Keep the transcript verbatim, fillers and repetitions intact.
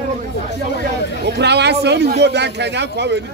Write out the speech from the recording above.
Okura wa sɛn ni go dan kɛnya kɔ wɛ ni.